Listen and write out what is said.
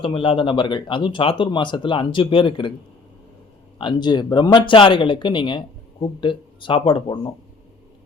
இல்லாத நபர்கள், அதுவும் சாத்துர் மாதத்தில் 5 பேருக்கு இருக்குது. 5 பிரம்மச்சாரிகளுக்கு நீங்கள் கூப்பிட்டு சாப்பாடு போடணும்.